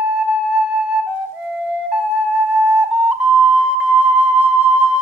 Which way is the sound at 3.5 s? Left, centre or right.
Centre.